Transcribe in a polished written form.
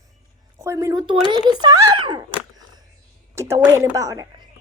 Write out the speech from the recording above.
ค่อยไม่รู้ตัวเลขด้วยซ้ำจิตเวชหรือเปล่าเนี่ย